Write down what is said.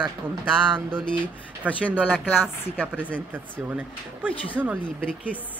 Raccontandoli, facendo la classica presentazione. Poi ci sono libri che